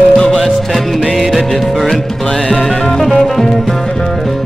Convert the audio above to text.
The West had made a different plan.